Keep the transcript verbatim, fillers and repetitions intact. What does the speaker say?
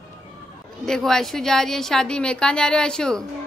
देखो आशु जा रही है शादी में। कहाँ जा रहे हो आशु?